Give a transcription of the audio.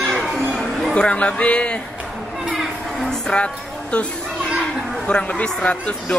Kurang lebih 100, kurang lebih 120.